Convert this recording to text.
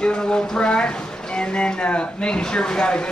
Doing a little pry, and then making sure we got a good